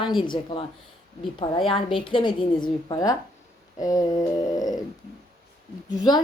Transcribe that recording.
Gelecek olan bir para. Yani beklemediğiniz bir para. Güzel.